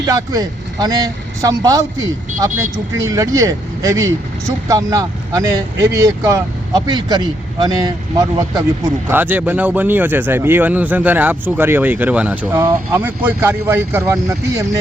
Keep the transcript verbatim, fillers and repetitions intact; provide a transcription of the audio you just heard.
દાખવે અને સમભાવથી આપણે ચૂંટણી લડીએ એવી શુભકામના અને એવી એક અપીલ કરી અને મારું વક્તવ્ય પૂરું કરું. આ જે બનાવ બન્યો છે સાહેબ, એ અનુસંધાને આપ શું કાર્યવાહી કરવાના છો? અ, અમે કોઈ કાર્યવાહી કરવાની નથી એમને.